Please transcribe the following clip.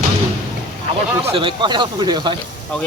আবার ফুটছে ভাই, কয়টা ফুটে ভাই?